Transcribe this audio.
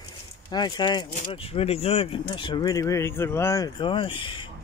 Okay, well that's really good. That's a really, really good load, guys.